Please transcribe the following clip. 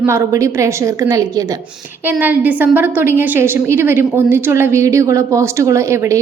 മറുപടി പ്രേക്ഷകർക്ക് നൽകിയത്. എന്നാൽ ഡിസംബർ തുടങ്ങിയ ശേഷം ഇരുവരും ഒന്നിച്ചുള്ള വീഡിയോകളോ പോസ്റ്റുകളോ എവിടെയും.